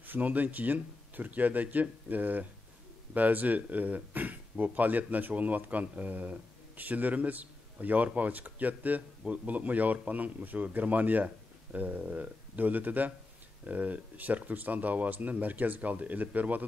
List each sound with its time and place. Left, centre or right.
0.0 s speech: right